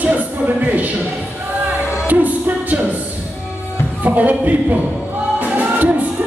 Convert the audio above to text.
For the nation. Two scriptures for our people. Two scriptures.